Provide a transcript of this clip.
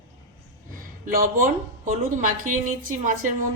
লবণ হলুদ মাখিয়ে নিচ্ছি মাছের মধ্যে।